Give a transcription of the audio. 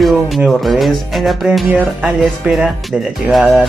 Un nuevo revés en la Premier a la espera de la llegada.